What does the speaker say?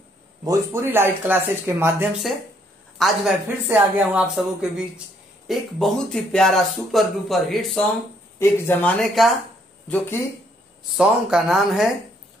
Bhojpuri light classes के माध्यम से आज मैं फिर से आ गया हूं आप सबों के बीच एक बहुत ही प्यारा super duper hit song एक जमाने का, जो कि सॉन्ग का नाम है।